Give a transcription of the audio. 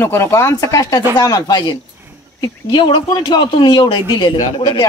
नको नको, आमचं कष्टाचंच आम्हाला पाहिजे. एवढं कुठं ठेवा तुम्ही एवढं दिलेलं कुठं?